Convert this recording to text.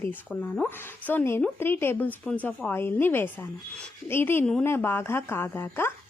తీసుకున్నాను. సో నేను 3 table spoons of ఆయిల్ని వేసాను. ఇది నూనె బాగా కాగాక.